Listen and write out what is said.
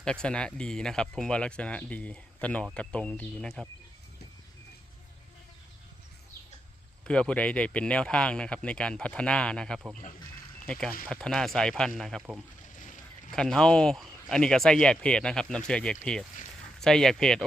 ลักษณะดีนะครับ ผมว่าลักษณะดีตะหนอกกระตรงดีนะครับ เพื่อผู้ใดได้เป็นแนวทางนะครับ ในการพัฒนานะครับผม ในการพัฒนาสายพันธุ์นะครับผม คันเฮาอันนี้ก็ใส่แยกเพศนะครับน้ำเชื้อแยกเพศ ใส่แยกเพศ